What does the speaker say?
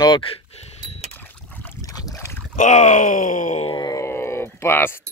Nog. Oh, passt.